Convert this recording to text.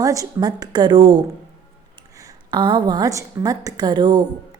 மத் கரோ. ஆவாஜ் மத் கரோ.